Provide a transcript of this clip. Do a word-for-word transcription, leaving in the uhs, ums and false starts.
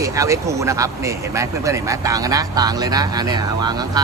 แอล เอ็กซ์ ทู นะครับนี่เห็นไหมเพื่อนๆเห็นไหมต่างกันนะต่างเลยนะอันเนี้ยวางข้างๆ